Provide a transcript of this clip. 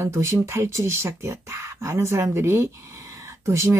도심 탈출이 시작되었다. 많은 사람들이 도심에